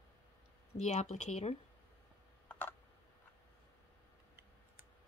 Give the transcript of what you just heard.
The applicator.